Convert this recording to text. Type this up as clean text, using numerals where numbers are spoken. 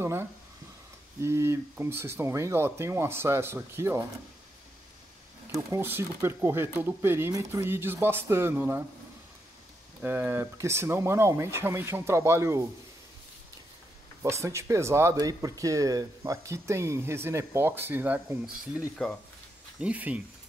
Né? E como vocês estão vendo, ela tem um acesso aqui, ó, que eu consigo percorrer todo o perímetro e ir desbastando, né? Porque senão manualmente realmente é um trabalho bastante pesado aí, porque aqui tem resina epóxi, né, com sílica, enfim.